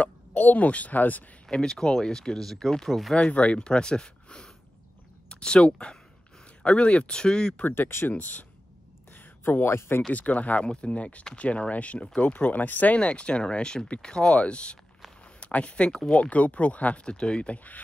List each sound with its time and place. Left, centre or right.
0.3 s speech: left
1.5 s speech: centre
3.2 s speech: left
7.6 s speech: left
8.1 s speech: left
9.1 s a sound: left
10.1 s speech: left
13.0 s speech: left